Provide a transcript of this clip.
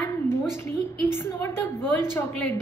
And mostly it's not the World Chocolate.